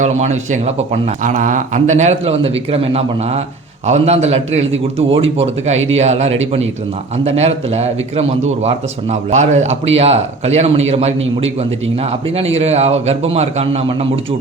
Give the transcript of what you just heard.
கேவலமான விஷயங்களை இப்போ பண்ணான். ஆனால் அந்த நேரத்தில் வந்த விக்ரம் என்ன பண்ணா, அவன் தான் அந்த லெட்டர் எழுதி கொடுத்து ஓடி போகிறதுக்கு ஐடியாலாம் ரெடி பண்ணிட்டு இருந்தான். அந்த நேரத்தில் விக்ரம் வந்து ஒரு வார்த்தை சொன்னாப்ல, பாரு அப்படியா கல்யாணம் பண்ணிக்கிற மாதிரி நீங்கள் முடிவுக்கு வந்துட்டீங்கன்னா அப்படின்னா நீங்கள் அவள் கர்ப்பமாக இருக்கான்னு நாம என்ன முடிச்சு.